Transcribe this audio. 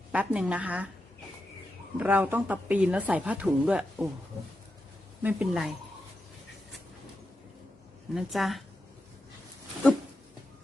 แป๊บหนึ่งนะคะ เราต้องตะปีนแล้วใส่ผ้าถุงด้วย โอ้ ไม่เป็นไร นะจ๊ะ อึ๊บ